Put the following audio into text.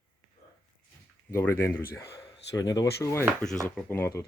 Добрий день, друзі. Сьогодні до вашої уваги хочу запропонувати.